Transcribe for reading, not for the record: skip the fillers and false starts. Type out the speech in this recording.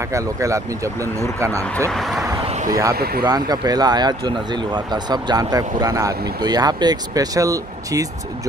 का लोकल आदमी जबल नूर का नाम से। तो यहाँ पे कुरान का पहला आयत जो नज़िल हुआ था सब जानता है पुराना आदमी। तो यहाँ पे एक स्पेशल चीज़ जो।